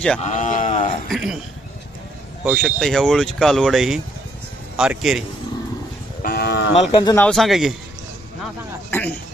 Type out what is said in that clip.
पाहू शकता, ह्या वळूची कालवड आहे ही आरकेरी. मालकांचं नाव सांगा की. नाव सांगा.